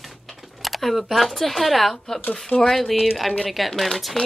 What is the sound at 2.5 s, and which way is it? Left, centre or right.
Speech, left.